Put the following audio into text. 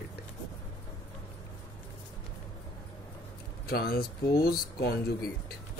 Transpose conjugate.